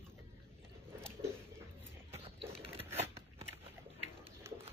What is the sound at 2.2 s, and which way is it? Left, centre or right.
Biting, right.